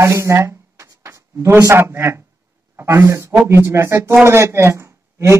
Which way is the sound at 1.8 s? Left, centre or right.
Right.